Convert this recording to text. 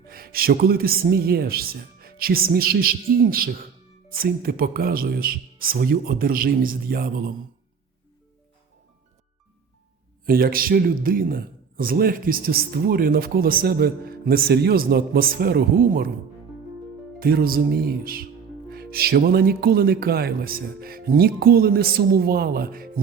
що коли ти смієшся чи смішиш інших, цим ти показуєш свою одержимість дьяволом. Якщо людина з легкістю створює навколо себе несерйозну атмосферу гумору, ти розумієш, що вона ніколи не каялася, ніколи не сумувала.